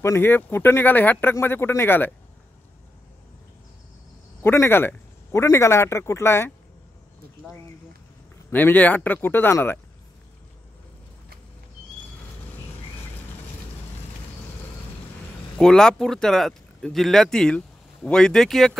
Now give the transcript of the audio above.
पण हे कुठं निघालं? ह्या ट्रकमध्ये कुठं निघालं आहे? कुठं निघालं आहे? कुठं निघाला हा ट्रक? कुठला आहे? कुठला आहे म्हणजे? नाही, म्हणजे हा ट्रक कुठं जाणार आहे? कोल्हापूर जिल्ह्यातील वैद्यकीय.